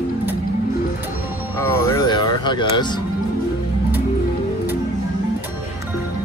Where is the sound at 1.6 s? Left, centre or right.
Centre.